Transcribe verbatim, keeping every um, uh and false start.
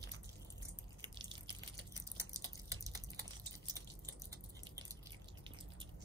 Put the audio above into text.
(no speech)